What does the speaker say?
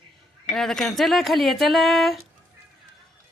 राधा चला खाली या, चला.